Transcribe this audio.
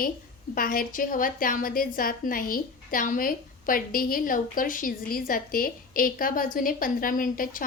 बाहेरची हवा त्यामध्ये जात नाही, त्यामुळे पड्डी ही लवकर शिजली जाते. एका बाजूने 15 मिनिटं छान.